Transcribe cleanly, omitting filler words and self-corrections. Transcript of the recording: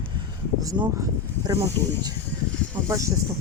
Знов ремонтують. От бачите,